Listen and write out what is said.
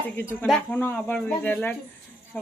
কিছুক্ষণ এখনো আবার রেলার।